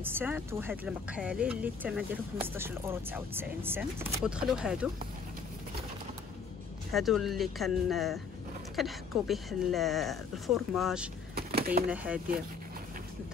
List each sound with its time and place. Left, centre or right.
0.0 s speech: centre
6.9 s speech: centre
11.3 s a sound: right
11.9 s speech: centre